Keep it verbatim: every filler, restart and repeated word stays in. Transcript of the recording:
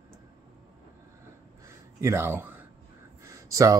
You know, so.